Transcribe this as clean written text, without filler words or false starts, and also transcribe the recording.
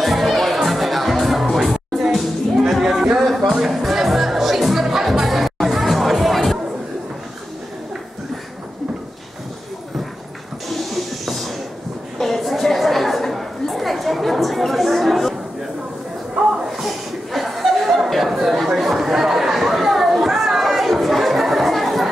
Yeah, fine.